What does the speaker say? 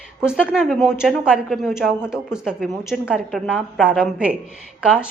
પુસ્તકના વિમોચનનો કાર્યક્રમ યોજાયો હતો. પુસ્તક વિમોચન કાર્યક્રમના પ્રારંભે.